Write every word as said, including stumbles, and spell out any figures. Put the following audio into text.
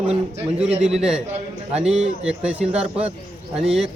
मन मंजुरी दिलेली आहे आणि एक तहसीलदार पद आणि एक.